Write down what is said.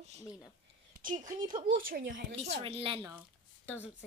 Lena. Can you put water in your hair as well? Lisa and Lena. Doesn't say.